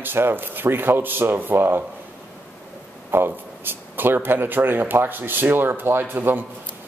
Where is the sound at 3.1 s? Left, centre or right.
Right.